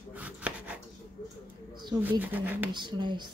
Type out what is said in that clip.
So big gonna be slice.